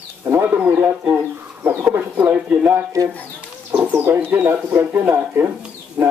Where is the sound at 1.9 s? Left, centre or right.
Right.